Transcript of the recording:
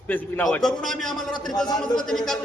Specific नावाची. करून आम्ही आम्हाला रात्री समजलं त्यांनी काल.